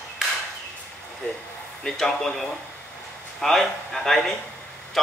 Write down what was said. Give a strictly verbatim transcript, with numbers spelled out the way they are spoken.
OK នេះចំពងច្រមុះហើយអាដៃនេះ។